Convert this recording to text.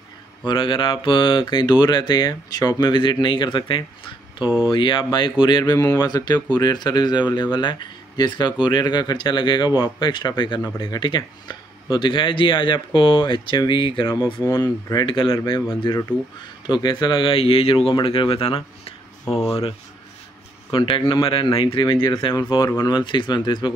और अगर आप कहीं दूर रहते हैं, शॉप में विज़िट नहीं कर सकते हैं, तो ये आप बाई कुरियर भी मंगवा सकते हो। Courier service available है, जिसका कुरियर का खर्चा लगेगा वो आपको एक्स्ट्रा पे करना पड़ेगा, ठीक है। तो दिखाया जी आज आपको HMV gramophone red colour में 102। तो कैसा लगा ये ज़रूर कमेंट करके बताना। और कॉन्टैक्ट नंबर है 9310741161, तो इस पर।